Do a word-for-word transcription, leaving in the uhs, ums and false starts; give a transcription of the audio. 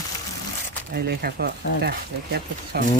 ไปเลยค่ะพ่อจ้ะเดี๋ยวแก๊ปไปสอบ